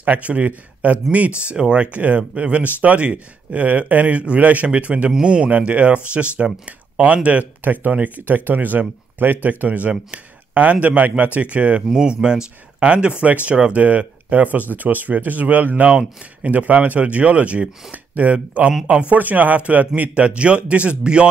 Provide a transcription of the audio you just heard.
Actually admit or even study any relation between the moon and the Earth system on the tectonism, plate tectonism, and the magmatic movements and the flexure of the Earth's lithosphere. This is well known in the planetary geology. Unfortunately, I have to admit that this is beyond